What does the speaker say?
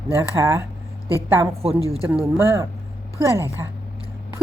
นะคะ ติดตามคนอยู่จำนวนมากเพื่ออะไรคะ?